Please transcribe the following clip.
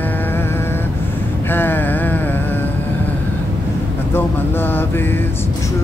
And though my love is true.